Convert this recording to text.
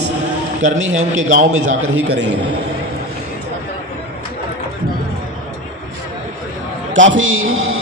करनी है उनके गांव में जाकर ही करेंगे। काफ़ी।